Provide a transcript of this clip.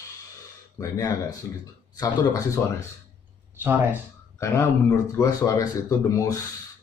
Nah, ini agak sulit. Satu udah pasti Suarez. Suarez. Karena menurut gue Suarez itu the most